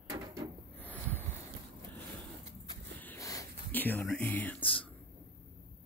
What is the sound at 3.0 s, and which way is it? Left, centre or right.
Whispering, centre.